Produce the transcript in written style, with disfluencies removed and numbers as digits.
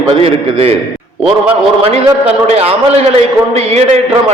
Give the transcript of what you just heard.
என்பது இருக்குது. ஒரு மனிதர் தன்னுடைய அமல்களை கொண்டு ஈடேற்றம்.